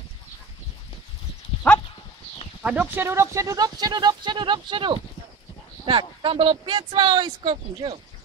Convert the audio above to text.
Hop. A dopředu, dopředu, dopředu, dopředu, dopředu. Tak, tam bylo 5 svalových skoků, že jo?